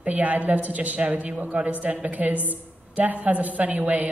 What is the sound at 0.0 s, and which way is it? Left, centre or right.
A woman's voice, right.